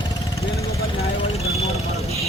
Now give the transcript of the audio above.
వేణుగోపాల్, న్యాయవాది, ధర్మవరం.